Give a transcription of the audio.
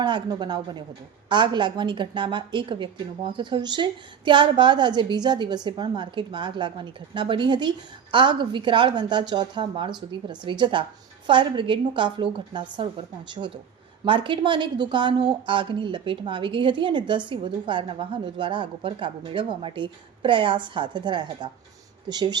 આગનો બનાવ બન્યો હતો. આગ લાગવાની ઘટનામાં એક વ્યક્તિનું મોત થયું છે. ત્યારબાદ આજે બીજા દિવસે પણ માર્કેટમાં આગ લાગવાની ઘટના બની હતી. આગ વિકરાળ બનતા ચોથા માળ સુધી પ્રસરી જતા ફાયર બ્રિગેડનો કાફલો ઘટના સ્થળ પર પહોંચ્યો હતો. માર્કેટમાં અનેક દુકાનો આગની લપેટમાં આવી ગઈ હતી અને 10થી વધુ ફાયરના વાહનો દ્વારા આગ ઉપર કાબુ મેળવવા માટે પ્રયાસ હાથ ધરાયા હતા. તો શિવ